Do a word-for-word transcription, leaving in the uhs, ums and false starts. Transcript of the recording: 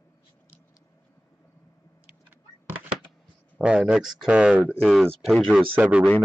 All right, next card is Pedro Severino.